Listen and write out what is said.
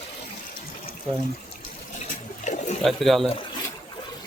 काय नाही. काहीतरी आलं.